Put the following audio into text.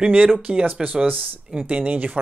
Primeiro que as pessoas entendem de forma